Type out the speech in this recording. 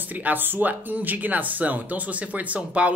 A sua indignação. Então, se você for de São Paulo,